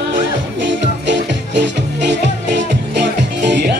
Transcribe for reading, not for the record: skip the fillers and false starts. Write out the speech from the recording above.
Я.